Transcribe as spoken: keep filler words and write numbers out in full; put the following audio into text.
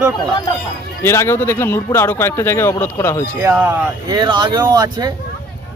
এর আগেও তো দেখলাম নূরপুরে আরো কয়েকটা জায়গায় অবরোধ করা হয়েছে। এ- এর আগেও আছে।